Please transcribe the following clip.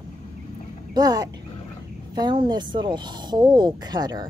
But found this little hole cutter.